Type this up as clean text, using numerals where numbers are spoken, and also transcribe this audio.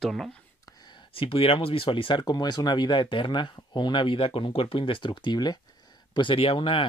¿No? Si pudiéramos visualizar cómo es una vida eterna o una vida con un cuerpo indestructible, pues sería una